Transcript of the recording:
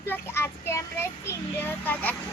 আজকে আমরা এসেছি ইন্দিরার বাজার।